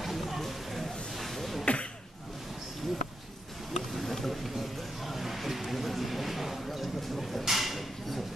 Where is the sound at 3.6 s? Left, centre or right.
Centre.